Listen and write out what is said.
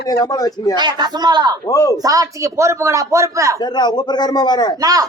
எங்க அம்மால வச்சீங்க. ஏய் கசுமாலா, ஓ. சாட்சிக்கு பொறுப்புகடா பொறுப்பு. சரிடா, உங்க பிரகாரமா வரேன். நான்.